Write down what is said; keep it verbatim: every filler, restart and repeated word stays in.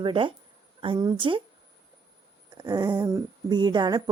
ഇവിടെ അഞ്ച് ബീഡാണ്.